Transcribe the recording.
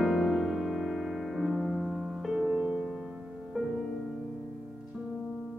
(no speech)